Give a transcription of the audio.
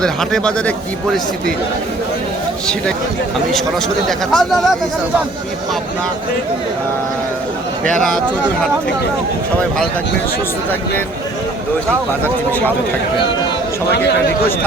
হাটে বাজারে কি পরিস্থিতি সেটা আমি সরাসরি দেখাচ্ছি পাবনা বেড়া চৌধুরীহাট থেকে। সবাই ভালো থাকবেন, সুস্থ থাকবেন, দৈনিক বাজার টিভির সাথে থাকবেন। সবাইকে একটা রিকোয়েস্ট।